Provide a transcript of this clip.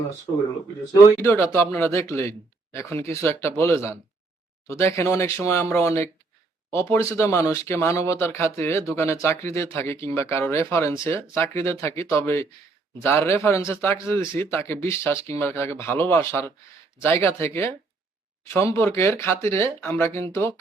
ছোট করে লোক ভিডিও। তো ভিডিওটা তো আপনারা দেখলেন, এখন কিছু একটা বলে যান। তো দেখেন, অনেক সময় আমরা অনেক অপরিচিত মানুষকে মানবতার খাতিরে দোকানে চাকরি দিয়ে থাকি কিংবা কারো রেফারেন্সে চাকরি দিয়ে থাকি। তবে যার রেফারেন্সে চাকরি দিছি তাকে বিশ্বাস কিংবা তাকে ভালোবাসার জায়গা থেকে সম্পর্কের খাতিরে আমরা কিন্তু।